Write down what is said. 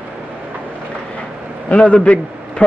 Another big